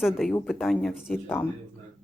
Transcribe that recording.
Задаю питання всі там.